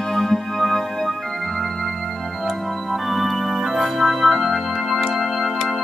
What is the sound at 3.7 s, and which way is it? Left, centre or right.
Music, centre.